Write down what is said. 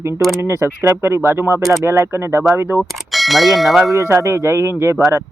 પિન્ટુ ન્યૂઝને સબસ્ક્રાઇબ કરી બાજુમાં આપેલા બેલ આઇકનને દબાવી દો. મળીએ નવા વિડીયો સાથે. જય હિન્દ, જય ભારત.